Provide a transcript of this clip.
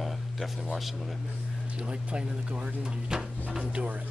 Definitely watch some of it. Do you like playing in the Garden? Do you endure it?